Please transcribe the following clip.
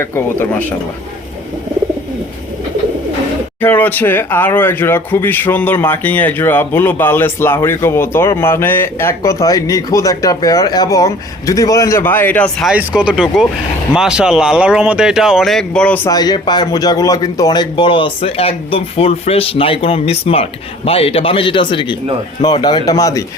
কবুতর মাশাআল্লাহ। রয়েছে আরো একজোড়া খুবই সুন্দর মার্কিং একজোড়া ব্লু বার্লেস লাহোরি কবুতর, মানে এক কথায় নিখুঁত একটা পেয়ার। এবং যদি বলেন যে ভাই এটা সাইজ কতটুকু, মাশাআল্লাহ আল্লাহর রহমতে এটা অনেক বড় সাইজের, পায়ের মোজাগুলো কিন্তু অনেক বড় আছে, একদম ফুল ফ্রেশ, নাই কোনো মিসমার্ক। ভাই এটা বামে যেটা আছে এটা কি? নর। নর, ডানেরটা মাদি।